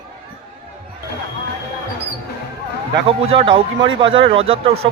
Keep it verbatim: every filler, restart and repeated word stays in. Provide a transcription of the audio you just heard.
দেখো পূজা, ডাউকিমারি বাজারে রথযাত্রা উৎসব।